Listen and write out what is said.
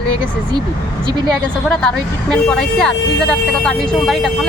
লিয়ে গেছে GB, GB লিয়ে গেছে পরে তার ওই ট্রিটমেন্ট করাইছে। আর ওই জায়গার থেকে তো আমি এই সময় বাড়িটা।